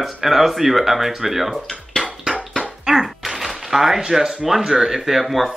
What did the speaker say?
And I'll see you at my next video. I just wonder if they have more.